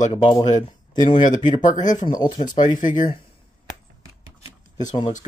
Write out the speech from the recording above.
Like a bobblehead. Then we have the Peter Parker head from the Ultimate Spidey figure. This one looks